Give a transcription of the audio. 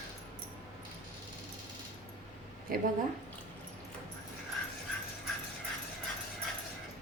हे बघा.